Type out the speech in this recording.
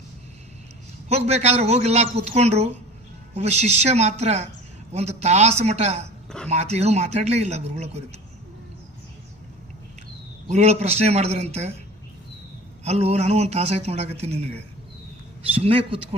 ಹೋಗಬೇಕಾದ್ರೆ ಹೋಗಿಲ್ಲ, ಕೂತ್ಕೊಂಡ್ರು. ಒಬ್ಬ ಶಿಷ್ಯ ಮಾತ್ರ ಒಂದು ತಾಸು ಮಠ ಮಾತೇನೂ ಮಾತಾಡಲೇ ಇಲ್ಲ ಗುರುಗಳ ಕುರಿತು. ಗುರುಗಳ ಪ್ರಶ್ನೆ ಮಾಡಿದ್ರಂತೆ, ಅಲ್ಲೋ ನಾನು ಒಂದು ತಾಸಾಯ್ತು ನೋಡಾಕತ್ತೀನಿ ನಿನಗೆ, ಸುಮ್ಮನೆ ಕೂತ್ಕೊಂಡು.